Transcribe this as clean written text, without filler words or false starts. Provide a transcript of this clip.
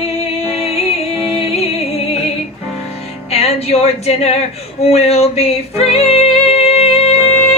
And your dinner will be free.